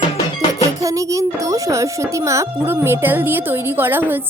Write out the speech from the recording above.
তো এখানে কিন্তু সরস্বতী মা পুরো মেটাল দিয়ে তৈরি করা হয়েছে।